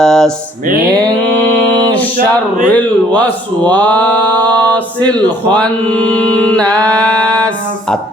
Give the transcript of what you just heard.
মিন শাররিল ওয়াসওয়াসিল খান্নাস।